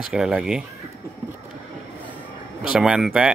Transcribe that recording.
Sekali lagi. Semente.